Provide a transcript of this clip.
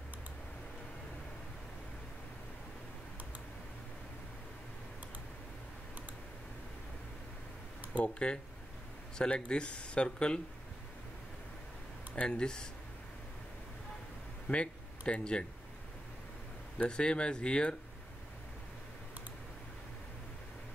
Okay, select this circle and this, make tangent, the same as here.